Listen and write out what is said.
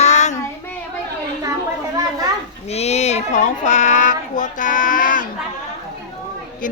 าง นี่ของฝากครัวกลาง